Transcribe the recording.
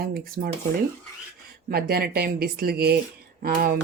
Mix ಮಾಡ್ಕೊಳ್ಳಿ. ಮಧ್ಯಾಹ್ನ time ಬಿಸಿಲಿಗೆ.